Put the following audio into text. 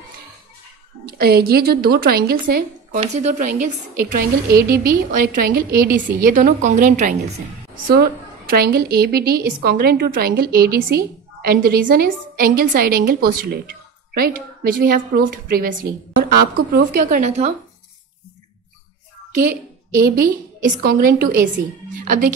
ये जो दो ट्राइंगल्स हैं, कौन से दो ट्राइंगल्स, एक ट्राइंगल ADB और एक ट्राइंगल ADC, ये दोनों कॉन्ग्रुएंट ट्राइंगल्स हैं। So triangle ABD is congruent to triangle ADC and the reason is angle side angle postulate, right, which we have proved previously. और आपको प्रूव क्या करना था कि AB is congruent to AC। अब देखिए।